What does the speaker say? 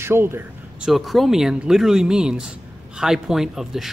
Shoulder. So acromion literally means high point of the shoulder.